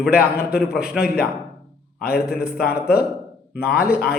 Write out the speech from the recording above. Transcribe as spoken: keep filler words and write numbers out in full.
ഇവിടെ അങ്ങനത്തെ ഒരു പ്രശ്നമില്ല. ആയിരത്തിന്റെ സ്ഥാനത്ത് നാല്.